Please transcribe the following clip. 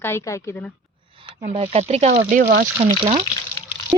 காய் காய்க்குதுன்னு. நம்ம கத்திரிக்காவை அப்படியே வாஷ் பண்ணிக்கலாம்.